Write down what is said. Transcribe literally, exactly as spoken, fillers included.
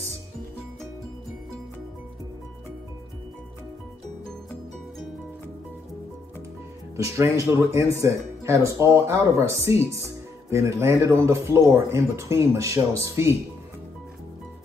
The strange little insect had us all out of our seats. Then it landed on the floor in between Michelle's feet.